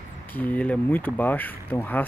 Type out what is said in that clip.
Que ele é muito baixo, então